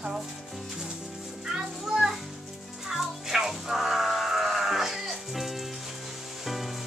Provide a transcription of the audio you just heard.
Help. Help.